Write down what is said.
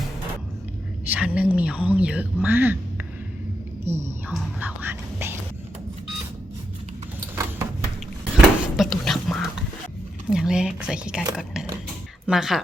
ชั้นหนึ่งมีห้องเยอะมาก นี่ห้องเรา518ประตูหนักมาก อย่างแรกใส่คีย์การ์ดก่อนเนอะมาค่ะ